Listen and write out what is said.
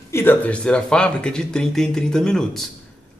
E da terceira fábrica de 30 em 30 minutos.